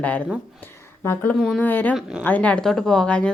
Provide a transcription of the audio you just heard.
ഉണ്ടായിരുന്നു. മക്കൾ മൂന്ന് പേരും അതിന്റെ അടുത്തോട്ട് പോകാഞ്ഞത്.